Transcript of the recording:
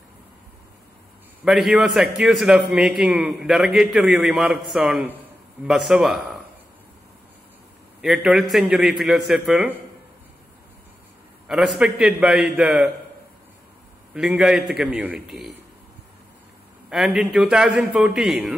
But he was accused of making derogatory remarks on Basava, a 12th century philosopher respected by the Lingayat community. And in 2014,